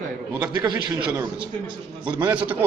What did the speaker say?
Ну так не кажіть, що нічого не робиться. Бо мене це також.